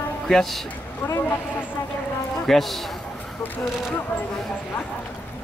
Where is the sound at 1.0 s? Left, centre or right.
Left.